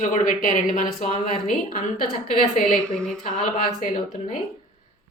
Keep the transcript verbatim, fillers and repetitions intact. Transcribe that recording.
కూడా పెట్టారండి మన స్వామివారిని. అంత చక్కగా సేల్ అయిపోయినాయి, చాలా బాగా సేల్ అవుతున్నాయి.